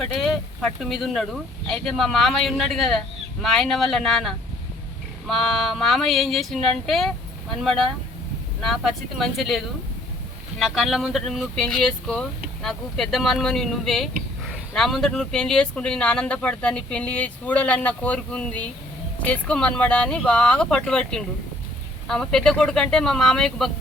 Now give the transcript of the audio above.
ఒకటే పట్టు మీద ఉన్నాడు. అయితే మా మామయ్య ఉన్నాడు కదా, మా ఆయన వాళ్ళ నాన్న. మా మామయ్య ఏం చేసిండంటే, మన్మడ నా పరిస్థితి మంచి లేదు, నా కళ్ళ ముందర నువ్వు పెళ్లి చేసుకో, నాకు పెద్ద మన్మని నువ్వే, నా ముందర నువ్వు పెళ్లి చేసుకుంటే నేను ఆనందపడతా, నీ పెళ్లి చేసి చూడాలన్న కోరిక ఉంది, చేసుకో మన్మడా అని బాగా పట్టుబట్టిండు. ఆమె పెద్ద కొడుకు అంటే మా మామయ్యకు.